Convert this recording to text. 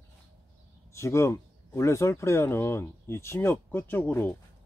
지금 원래 설프레아는 이 침엽 끝쪽으로